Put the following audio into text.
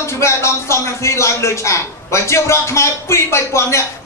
ជាមួយអាដាមសំរងស៊ីឡើងលើឆាក ប្រជាពលរដ្ឋខ្មែរ2-3 ពាន់នាក់។